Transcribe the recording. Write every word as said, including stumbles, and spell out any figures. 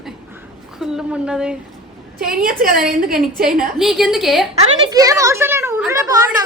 కుళ్ళు ఉన్నది. చైన్ ఇయ్యొచ్చు కదా, ఎందుకే నీకు చైన్? నీకెందుకే? అరే, నీకేం అవసరం లేదు, ఉండడం బాగున్నావు.